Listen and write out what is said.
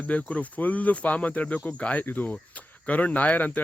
ಹೇಳ್ಬೇಕು, full form ಅಂತ ಹೇಳ್ಬೇಕು. ಗಾಯ್ ಇದು ಕರುಣ್ ನಾಯರ್ ಅಂತ.